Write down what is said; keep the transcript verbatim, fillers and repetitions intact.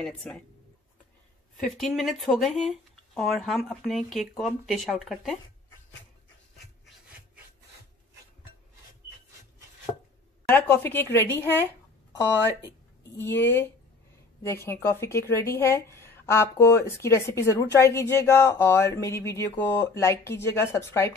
Minutes में। Fifteen minutes हो गए हैं और हम अपने केक को अब डिश आउट करते हैं। हमारा coffee cake ready है और ये देखें coffee cake ready है। आपको इसकी रेसिपी ज़रूर ट्राई कीजिएगा और मेरी वीडियो को लाइक कीजिएगा, सब्सक्राइब।